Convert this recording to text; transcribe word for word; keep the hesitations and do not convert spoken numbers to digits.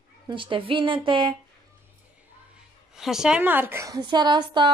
Niște vinete. Așa e, Marc. În seara asta.